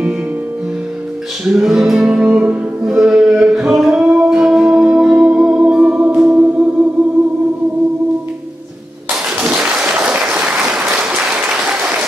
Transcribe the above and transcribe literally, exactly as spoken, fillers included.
To the cold.